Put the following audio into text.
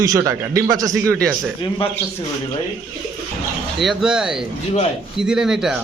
200 টাকা। ডিম বাচ্চা সিকিউরিটি আছে? ডিম বাচ্চা সিকিউরিটি ভাই। রিয়াদ ভাই। জি ভাই। কি দিলেন এটা?